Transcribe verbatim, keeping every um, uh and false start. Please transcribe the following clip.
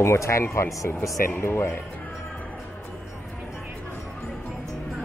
รโมชั่นผ่อน ศูนย์เปอร์เซ็นต์ ด้วย